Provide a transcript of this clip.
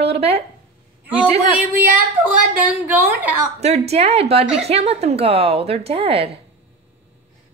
A little bit? You did have. We have to let them go now. They're dead, bud. We can't let them go. They're dead.